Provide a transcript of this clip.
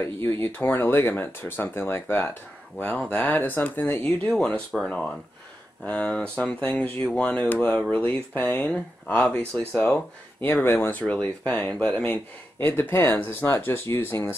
You torn a ligament or something like that. Well, that is something that you do want to spurn on. Some things you want to relieve pain, obviously so. Yeah, everybody wants to relieve pain, but I mean, it depends. It's not just using the